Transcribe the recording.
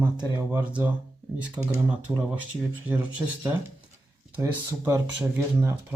Materiał bardzo niska gramatura, właściwie przeźroczyste. To jest super przewiewne.